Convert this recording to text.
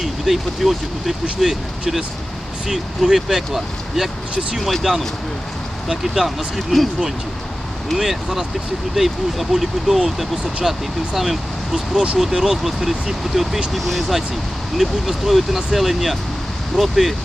Людей-патріотів, котрі пройшли через всі круги пекла, як з часів Майдану, так і там, на Східному фронті. Вони зараз тих всіх людей будуть або ліквідовувати, або саджати, і тим самим розпорошувати розбрат серед всіх патріотичних організацій. Вони будуть настроювати населення проти.